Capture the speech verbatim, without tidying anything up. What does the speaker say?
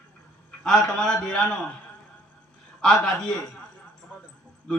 આ તમારા દેરાનો આ ગાદીએ.